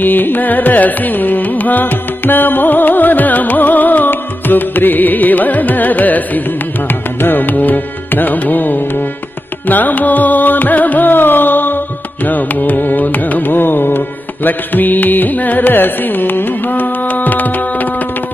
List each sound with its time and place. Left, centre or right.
0.0 s carnatic music: left
7.2 s music: left
12.3 s carnatic music: left